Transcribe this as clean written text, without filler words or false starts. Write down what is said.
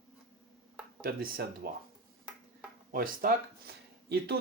52. Ось так. І тут.